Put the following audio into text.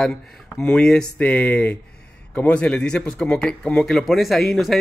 Muy ¿cómo se les dice? Pues como que lo pones ahí, no sabes.